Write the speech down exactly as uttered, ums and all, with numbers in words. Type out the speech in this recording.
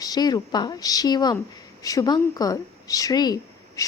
Shrirupa, Shivam, Shubhankar, Shri.